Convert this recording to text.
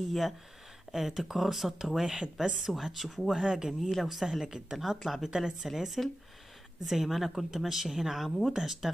هي تكرار سطر واحد بس، وهتشوفوها جميلة وسهلة جدا. هطلع بثلاث سلاسل زي ما أنا كنت ماشية هنا عمود، هشتغل.